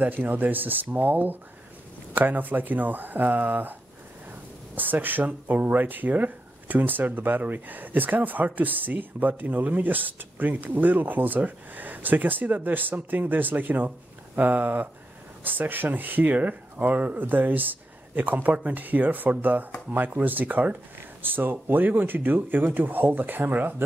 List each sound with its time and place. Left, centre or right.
0.0 s speech: right
4.7 s speech: right